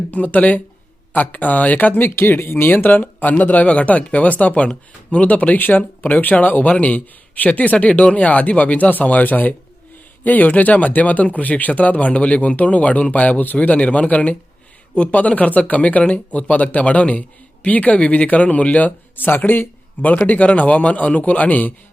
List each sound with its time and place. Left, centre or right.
0.1 s speech: left
2.0 s speech: left
5.5 s speech: left
20.1 s speech: left